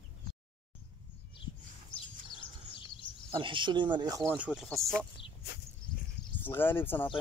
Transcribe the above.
غنحشوا ليما الاخوان شوية الفصه، في الغالب تنعطي.